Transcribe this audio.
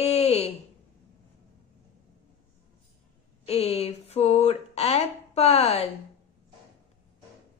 A. A for apple.